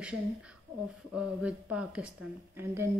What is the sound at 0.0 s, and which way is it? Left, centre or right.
A woman's voice, centre.